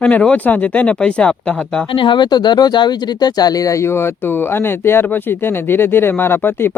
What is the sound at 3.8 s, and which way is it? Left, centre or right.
Speech, left.